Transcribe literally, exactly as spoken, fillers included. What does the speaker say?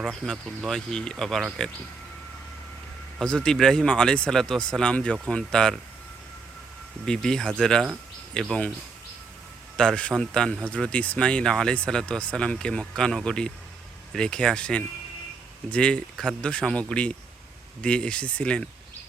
রহমতুল্লাহি আবরাকাতু। হজরত ইব্রাহিম আলাই সালাতাম যখন তার বিবি হাজেরা এবং তার সন্তান হজরত ইসমাইল আলাই সালাতামকে মক্কা নগরী রেখে আসেন, যে খাদ্য সামগ্রী দিয়ে এসেছিলেন।